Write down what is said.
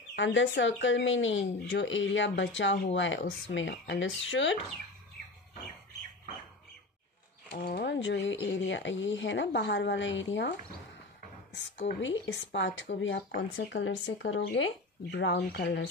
अंदर सर्कल में नहीं, जो एरिया बचा हुआ है उसमें। अंडरस्टूड? और जो ये एरिया ये है ना, बाहर वाला एरिया, इसको भी, इस पार्ट को भी आप कौन सा कलर से करोगे? Brown colour.